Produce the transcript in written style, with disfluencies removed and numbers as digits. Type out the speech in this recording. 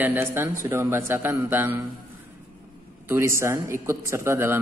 Dan Dastan sudah membacakan tentang tulisan ikut serta dalam